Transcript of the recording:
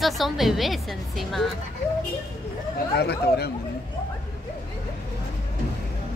Esos son bebés encima. Al restaurante, ¿no?